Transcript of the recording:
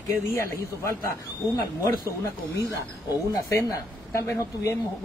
¿Qué día les hizo falta un almuerzo, una comida o una cena? Tal vez no tuvimos.